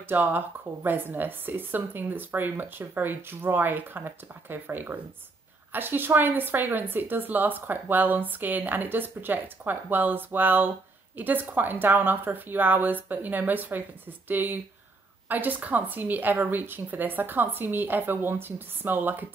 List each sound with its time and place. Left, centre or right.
0.1 s a woman's voice: right